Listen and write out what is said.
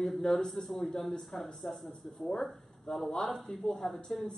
We have noticed this when we've done this kind of assessments before, that a lot of people have a tendency